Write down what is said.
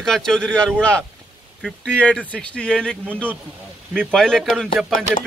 చౌదరి గారు కూడా 58-60 ఏనికి ముందు మీ ఫైల్ ఎక్కడుంది చెప్పని చెప్పి.